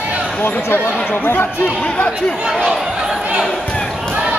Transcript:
Ball control, ball control. We got two. We got two.